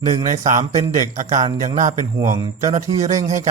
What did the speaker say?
1 ใน 3 เป็นเด็กอาการยังน่าเป็นห่วง เจ้าหน้าที่เร่งให้